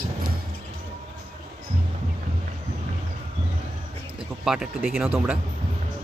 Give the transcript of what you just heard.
দেখো পাটা একটু দেখে নাও তোমরা।